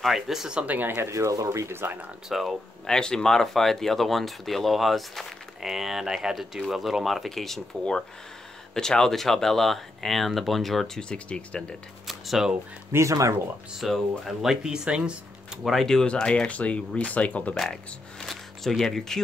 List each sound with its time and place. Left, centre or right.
0.0 s speech: centre
0.7 s speech: right
1.1 s speech: right
1.7 s speech: right
2.2 s speech: centre
2.9 s speech: centre
8.7 s speech: centre
11.0 s speech: centre
12.1 s a sound: centre
12.9 s speech: right
13.7 s speech: centre
15.6 s speech: centre; by 17.6 s left
18.2 s a sound: centre